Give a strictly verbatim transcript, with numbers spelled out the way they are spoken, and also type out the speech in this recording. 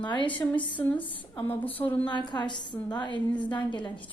Yaşamışsınız ama bu sorunlar karşısında elinizden gelen hiçbir